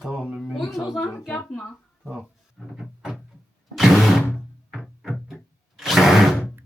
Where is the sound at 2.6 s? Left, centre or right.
Centre.